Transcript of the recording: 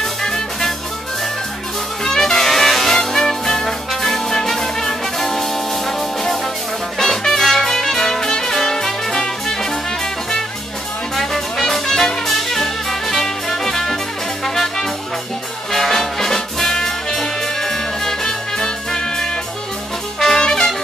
(no speech)